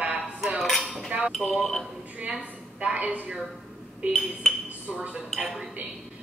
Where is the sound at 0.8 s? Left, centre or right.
Centre.